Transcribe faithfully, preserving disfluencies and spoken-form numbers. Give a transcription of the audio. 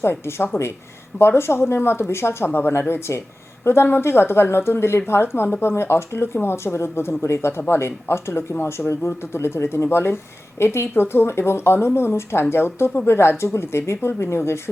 কয়েকটি শহরে বড় শহরের মতো বিশাল সম্ভাবনা রয়েছে। প্রধানমন্ত্রী গতকাল নতুন দিল্লির ভারত মণ্ডপমে অষ্টলক্ষ্মী মহোৎসবের উদ্বোধন করে কথা বলেন। অষ্টলক্ষ্মী মহোৎসবের গুরুত্ব তুলে ধরে তিনি বলেন, এটি প্রথম এবং অনন্য অনুষ্ঠান যা উত্তর পূর্বের রাজ্যগুলিতে বিপুল বিনিয়োগের।